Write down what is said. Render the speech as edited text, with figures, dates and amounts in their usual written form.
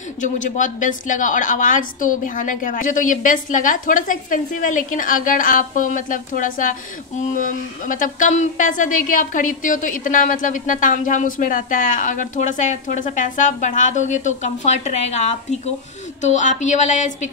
जो मुझे बहुत बेस्ट लगा। और आवाज़ तो भयानक है भाई, मुझे तो ये बेस्ट लगा। थोड़ा सा एक्सपेंसिव है, लेकिन अगर आप मतलब थोड़ा सा मतलब कम पैसा दे के आप खरीदते हो तो इतना मतलब इतना तामझाम उसमें रहता है। अगर थोड़ा सा पैसा बढ़ा दोगे तो कंफर्ट रहेगा आप ही को। तो आप ये वाला स्पीकर।